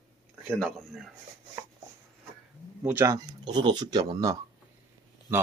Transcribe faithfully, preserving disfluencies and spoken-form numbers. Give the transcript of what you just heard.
せなあかんね。もーちゃん、お外好きやもんな。